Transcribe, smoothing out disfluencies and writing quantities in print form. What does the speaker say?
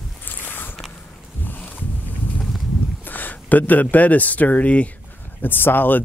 But the bed is sturdy. It's solid.